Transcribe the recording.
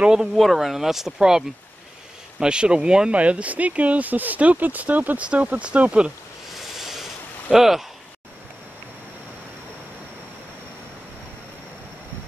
All the water in, and that's the problem. And I should have worn my other sneakers. Stupid, stupid, stupid, stupid. Ugh.